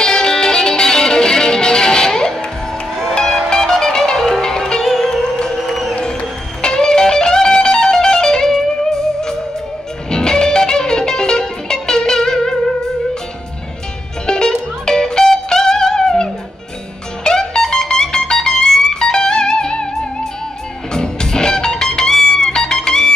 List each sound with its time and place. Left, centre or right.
0.0 s music: centre
3.0 s music: centre
14.2 s music: centre
20.9 s music: centre